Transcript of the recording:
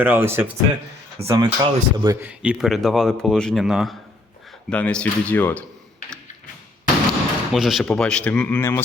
Впиралися в це, замикалися би і передавали положення на даний світлодіод. Можна ще побачити.